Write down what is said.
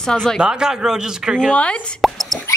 So I was like, Not cockroaches, crickets. What?